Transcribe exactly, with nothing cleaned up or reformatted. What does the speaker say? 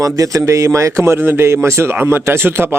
മദ്യത്തിന്റെയും മയക്കുമരുന്നിന്റെയും Ashu മറ്റശുദ്ധ.